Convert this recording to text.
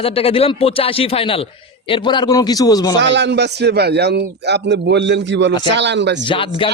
হাজার টাকা দিলাম, 85 ফাইনাল। এরপর আর কোনো কিছু বুঝবো না ভাই। চালান বাঁচবে ভাই, এখন আপনি বললেন কি বলবো, চালান বাঁচবে। জাত।